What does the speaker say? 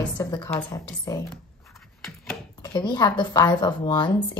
Rest of the cards have to say. Okay, we have the Five of Wands.